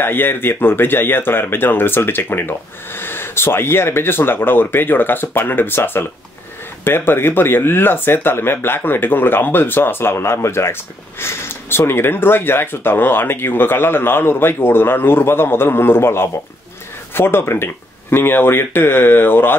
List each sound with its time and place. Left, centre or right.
0.0 s speech: left